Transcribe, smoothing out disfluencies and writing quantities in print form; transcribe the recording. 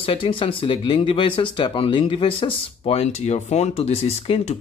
Settings and select link devices, tap on link devices, point your phone to this screen to